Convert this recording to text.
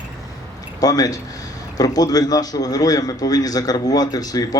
Пам'ять про подвиг нашого героя ми повинні закарбувати в своїй